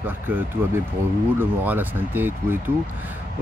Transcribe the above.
J'espère que tout va bien pour vous, le moral, la santé, tout et tout.